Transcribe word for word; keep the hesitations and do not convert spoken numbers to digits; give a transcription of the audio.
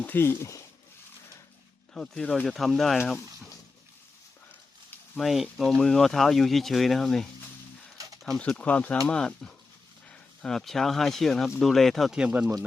ที่ เท่าที่เราจะทำได้นะครับ ไม่งอมืองอเท้าอยู่เฉยๆนะครับนี่ ทำสุดความสามารถ สำหรับช้างห้าเชือกนะครับ ดูแลเท่าเทียมกันหมด